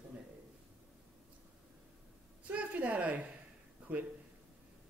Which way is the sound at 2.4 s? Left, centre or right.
Right.